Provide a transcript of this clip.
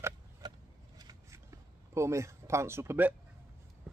Pull my pants up a bit.